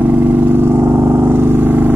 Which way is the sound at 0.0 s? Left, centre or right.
Right.